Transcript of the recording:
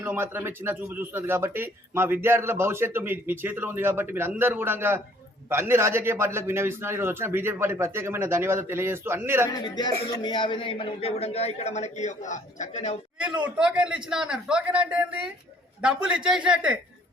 మాత్రమే చిన్న చూపు చూస్తున్నది కాబట్టి మా విద్యార్థుల భవిష్యత్తు మీ చేతిలో ఉంది కాబట్టి మీరు అందరూ కూడా అన్ని రాజకీయ పార్టీలకు విన్నవిస్తున్నారు. ఈరోజు వచ్చిన బీజేపీ పార్టీ ప్రత్యేకమైన ధన్యవాదాలు తెలియజేస్తూ అన్ని రకాల విద్యార్థులు మీ ఆవేదన ఏమైనా ఉంటే కూడా ఇక్కడ మనకి ఒక చక్కని వీళ్ళు టోకెన్లు ఇచ్చినా అన్నారు. టోకెన్ అంటే ఏంది? డబ్బులు ఇచ్చేసినట్టే.